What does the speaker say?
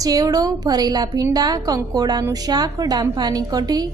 ચેવડો, ભરેલા ભીંડા, કંકોડાનું શાક, ડાંભાની કઢી.